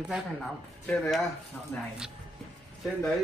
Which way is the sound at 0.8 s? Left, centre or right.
Centre.